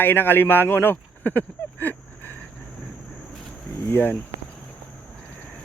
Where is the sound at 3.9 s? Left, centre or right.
Left.